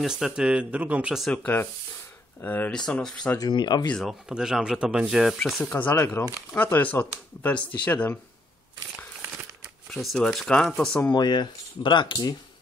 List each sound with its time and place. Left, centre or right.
0.0 s speech: centre
1.3 s speech: left
2.7 s speech: centre
3.3 s speech: left
4.0 s speech: centre
5.6 s speech: left
10.0 s speech: centre
11.1 s speech: left